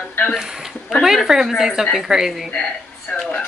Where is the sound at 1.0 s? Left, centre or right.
Centre.